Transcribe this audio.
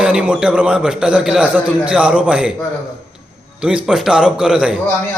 आणि मोठ्या प्रमाणात भ्रष्टाचार केला असा तुमचे आरोप आहे. बरोबर. तुम्ही स्पष्ट आरोप करत आहे. हो, आम्ही.